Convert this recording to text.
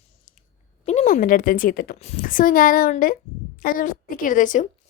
പിന്നെ മമ്മന്റെ അടുത്തും ചീത്തിട്ടും. സോ ഞാനതുകൊണ്ട് നല്ല വൃത്തിക്ക് എടുത്ത് വെച്ചു.